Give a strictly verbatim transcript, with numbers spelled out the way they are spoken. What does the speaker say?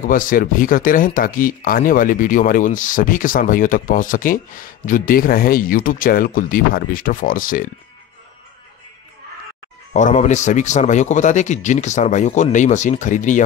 व शेयर भी करते रहें ताकि आने वाले वीडियो हमारे उन सभी किसान भाइयों तक पहुंच सकें जो देख रहे हैं YouTube channel Kuldeep harvester for sale. और हम अपने सभी किसान भाइयों को बता दें कि जिन किसान भाइयों को नई मशीन खरीदनी या।